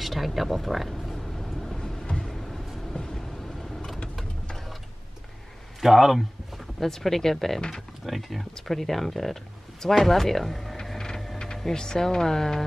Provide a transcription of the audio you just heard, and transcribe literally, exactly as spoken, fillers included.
Hashtag double threat. Got him. That's pretty good, babe. Thank you. It's pretty damn good. That's why I love you. You're so, uh...